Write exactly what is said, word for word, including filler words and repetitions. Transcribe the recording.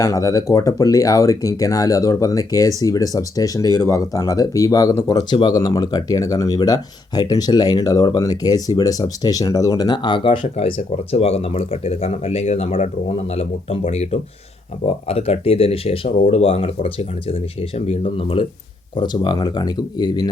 അതായത് കോട്ടപ്പള്ളി ആ ഒരു കനാൽ, അതോടൊപ്പം തന്നെ K S E ബിയുടെ സബ്സ്റ്റേഷന്റെ ഈ ഒരു ഭാഗത്താണുള്ളത്. അപ്പോൾ ഈ ഭാഗത്ത് കുറച്ച് ഭാഗം നമ്മൾ കട്ട് ചെയ്യണം. കാരണം ഇവിടെ high tension line ഉണ്ട്, അതോടൊപ്പം തന്നെ K S E ബിയുടെ സബ്സ്റ്റേഷൻ ഉണ്ട്. അതുകൊണ്ട് തന്നെ ആകാശ കാഴ്ച കുറച്ച് ഭാഗം നമ്മൾ കട്ട് ചെയ്ത്, കാരണം അല്ലെങ്കിൽ നമ്മുടെ ഡ്രോൺ നല്ല മുട്ടം പണി കിട്ടും. അപ്പോൾ അത് കട്ട് ചെയ്തതിന് ശേഷം റോഡ് ഭാഗങ്ങൾ കുറച്ച് കാണിച്ചതിന് ശേഷം വീണ്ടും നമ്മൾ കുറച്ച് ഭാഗങ്ങൾ കാണിക്കും. പിന്നെ.